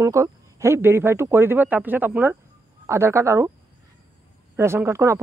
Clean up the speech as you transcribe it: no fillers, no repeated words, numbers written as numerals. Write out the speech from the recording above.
আপোনালোকক সেই ভেৰিফাইটো কৰি দিব। তাৰপিছত আপোনাৰ আধাৰ কাৰ্ড আৰু ৰেচন কাৰ্ডখন।